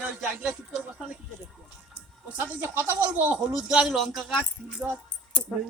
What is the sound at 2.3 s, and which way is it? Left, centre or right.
Speech, right.